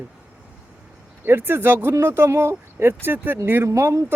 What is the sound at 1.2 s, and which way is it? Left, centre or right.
Speech, right.